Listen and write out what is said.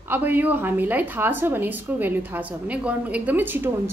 अब यो हामीलाई थाहा छ भने, यसको भ्यालु थाहा छ भने गर्नु एकदमै छिटो हुन्छ।